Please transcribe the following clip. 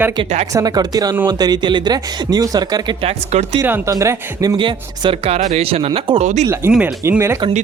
ಸರ್ಕಾರಕ್ಕೆ ಟ್ಯಾಕ್ಸನ್ನು ಕಟ್ತೀರಾ ಅನ್ನುವಂಥ ರೀತಿಯಲ್ಲಿದ್ದರೆ, ನೀವು ಸರ್ಕಾರಕ್ಕೆ ಟ್ಯಾಕ್ಸ್ ಕಟ್ತೀರಾ ಅಂತಂದರೆ ನಿಮಗೆ ಸರ್ಕಾರ ರೇಷನನ್ನು ಕೊಡೋದಿಲ್ಲ ಇನ್ಮೇಲೆ. ಖಂಡಿತ.